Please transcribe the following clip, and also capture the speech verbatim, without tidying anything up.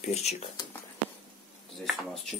Перчик. Здесь у нас.